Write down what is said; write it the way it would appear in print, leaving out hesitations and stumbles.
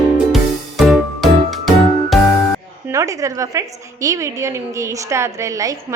ನೋಡಿದ್ರಲ್ವಾ ಫ್ರೆಂಡ್ಸ್, ಈ ವಿಡಿಯೋ ನಿಮಗೆ ಇಷ್ಟ ಆದರೆ ಲೈಕ್.